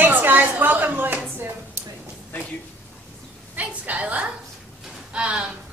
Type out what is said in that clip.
Thanks, guys. Welcome, Lloyd and Sue. Thank you. Thanks, Kyla.